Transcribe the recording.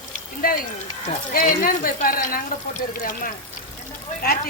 கிண்டாதீங்க. ஏ, என்னன்னு போய் பாரு, நான் கூட போட்டு எடுக்கிறேன். அம்மா கார்த்தி.